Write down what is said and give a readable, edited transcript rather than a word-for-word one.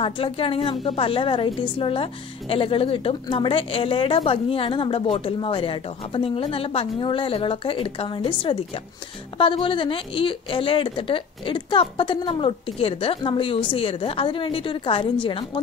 നാട്ടിലൊക്കെ ആണെങ്കിൽ നമുക്ക് പല വെറൈറ്റീസിലുള്ള ഇലകൾ കിട്ടും. നമ്മുടെ ഇലയുടെ ഭംഗിയാണ് നമ്മുടെ ബോട്ടിൽമ വരിക കേട്ടോ. അപ്പം നിങ്ങൾ നല്ല ഭംഗിയുള്ള ഇലകളൊക്കെ എടുക്കാൻ വേണ്ടി ശ്രദ്ധിക്കാം. അപ്പോൾ അതുപോലെ തന്നെ ഈ ഇല എടുത്ത് അപ്പം തന്നെ നമ്മൾ ഒട്ടിക്കരുത്, നമ്മൾ യൂസ് ചെയ്യരുത്. അതിന് വേണ്ടിയിട്ടൊരു കാര്യം ചെയ്യണം.